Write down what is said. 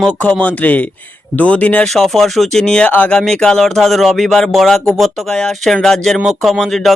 মুখ্যমন্ত্রী। দুদিনের সফরসূচি নিয়ে আগামীকাল অর্থাৎ রবিবার বরাক উপত্যকায় আসছেন রাজ্যের মুখ্যমন্ত্রী।